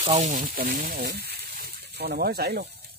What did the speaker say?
Câu mà tình nó uổng. Con này mới sảy luôn.